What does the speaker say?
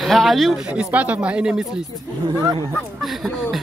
Aliu is part of my enemies list.